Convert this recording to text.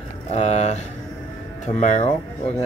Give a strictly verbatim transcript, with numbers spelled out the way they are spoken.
Uh, tomorrow we're gonna.